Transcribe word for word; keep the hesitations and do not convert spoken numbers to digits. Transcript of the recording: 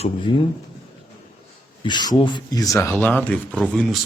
Щоб він пішов і загладив провину.